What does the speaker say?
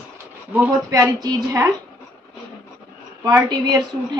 बहुत प्यारी चीज है, party wear suit है।